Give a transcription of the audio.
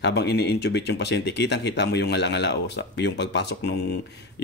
Habang ini-intubate yung pasyente, kitang-kita mo yung ngala-ngala o yung pagpasok nung